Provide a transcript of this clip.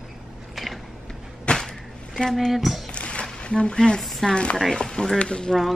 Damn it. Now I'm kind of sad that I ordered the wrong